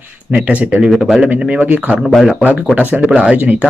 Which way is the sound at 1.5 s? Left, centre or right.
Right.